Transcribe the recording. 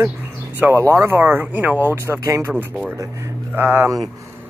So a lot of our, you know, old stuff came from Florida.